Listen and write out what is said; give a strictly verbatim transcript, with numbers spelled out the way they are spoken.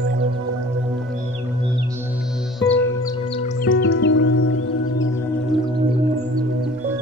(no speech)